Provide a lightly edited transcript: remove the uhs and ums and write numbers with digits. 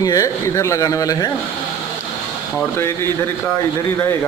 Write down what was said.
है, इधर लगाने वाले हैं, और तो एक इधर का इधर ही रहेगा।